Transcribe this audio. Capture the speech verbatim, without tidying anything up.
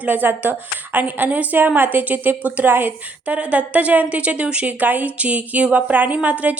जातं आणि अनुसया मातेचे ते पुत्र आहेत. तर दत्त जयंतीच्या दिवशी गायीची किंवा प्राणीमात्राची.